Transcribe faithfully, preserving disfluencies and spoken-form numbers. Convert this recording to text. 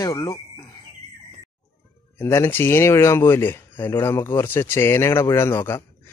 ഉള്ളൂ. എന്തായാലും ചീനി പുഴുകാൻ പോവില്ലേ, അതിന്റെ കൂടെ നമുക്ക് കുറച്ച് ചേനയും കൂടെ പുഴുകാൻ നോക്കാം.